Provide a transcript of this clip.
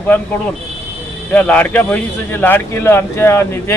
लोकांकडून त्या लाडक्या बहिणीचं जे लाड केलं आमच्या नेते.